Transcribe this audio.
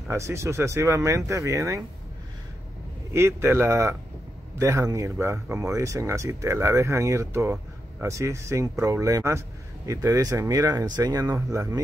Así sucesivamente vienen y te la dejan ir, ¿verdad? Como dicen así, te la dejan ir todo, así sin problemas. Y te dicen, mira, enséñanos las millas.